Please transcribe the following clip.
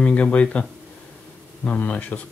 Мегабайта. Нам она сейчас.